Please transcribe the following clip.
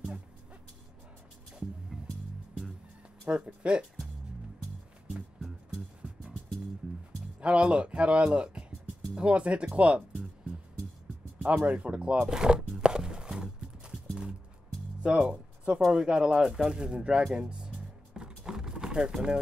Perfect fit. How do I look? How do I look? Who wants to hit the club? I'm ready for the club. So far we got a lot of Dungeons and Dragons paraphernalia.